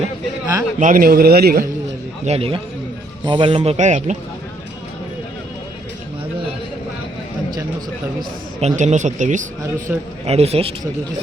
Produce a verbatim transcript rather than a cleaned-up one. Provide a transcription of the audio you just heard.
हा. मागणी वगैरे झाली का? झाली, झाली. झाली का? मोबाईल नंबर काय आहे आपला? माझा पंच्याण्णव सत्तावीस. पंच्याण्णव सत्तावीस. अडुसष्ट. अडुसष्ट. सदोतीस.